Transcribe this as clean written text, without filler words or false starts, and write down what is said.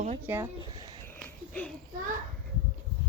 Bak ya.